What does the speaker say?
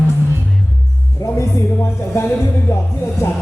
เรามี 4 รางวัลจาก Vanity New York ที่เราจัด